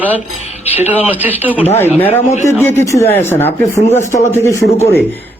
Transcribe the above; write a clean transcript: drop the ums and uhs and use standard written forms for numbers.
সেটা আমরা চেষ্টা করছি। ভাই, মেরামতের দিয়ে কিছু যায় আসে না। আপনি ফুলগাছতলা থেকে শুরু করে